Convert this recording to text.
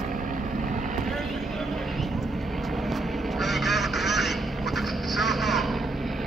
Hey, guy with the hoodie, with the cell phone.